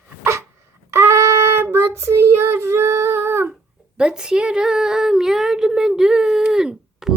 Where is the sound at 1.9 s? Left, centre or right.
Right.